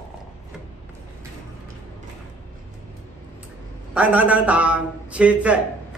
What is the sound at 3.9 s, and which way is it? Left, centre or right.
A man's voice, centre.